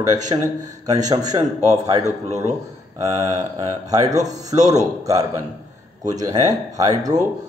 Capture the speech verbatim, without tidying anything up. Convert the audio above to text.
Production consumption of hydrochloro hydrofluorocarbon को जो है हाइड्रो।